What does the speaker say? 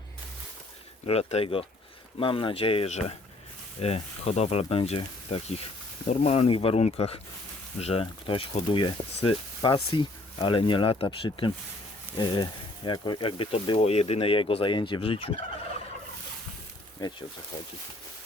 Dlatego mam nadzieję, że hodowla będzie w takich normalnych warunkach, że ktoś hoduje z pasji, ale nie lata przy tym, jakby to było jedyne jego zajęcie w życiu. Wiecie, o co chodzi.